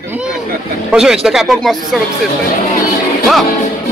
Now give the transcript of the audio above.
Ô, gente, daqui a pouco eu mostro o samba pra vocês, tá? Vamos!